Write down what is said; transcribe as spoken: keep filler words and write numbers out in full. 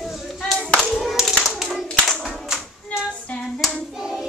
Now stand and.